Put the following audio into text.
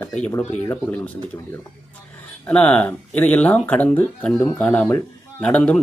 எவ்வளோ பெரிய இழப்புகளை நம்ம சந்திக்க வேண்டியது இருக்கும். ஆனால் இதையெல்லாம் கடந்து கண்டும் காணாமல் நடந்தும்.